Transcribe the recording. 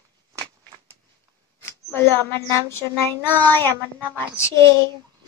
বলো আমার নাম সোনাই নয়, আমার নাম আছে।